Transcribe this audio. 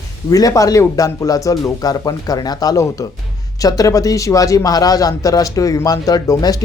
विलेपार्ले उड्डाणपुलाचं लोकार्पण करण्यात आलं होतं. छत्रपती शिवाजी महाराज आंतरराष्ट्रीय विमानतळ डोमेस्टिक.